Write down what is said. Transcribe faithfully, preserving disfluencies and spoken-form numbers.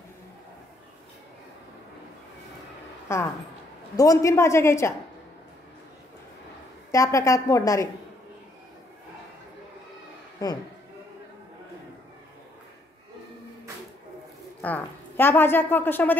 हां, दोन तीन भाज्या घ्यायच्या त्या प्रकारात मोडणारे. हां, ह्या भाज्या कशामध्ये?